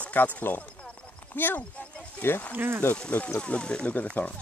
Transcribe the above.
Cat's claw. Meow. Yeah? Look, look, look, look, look at the thorns.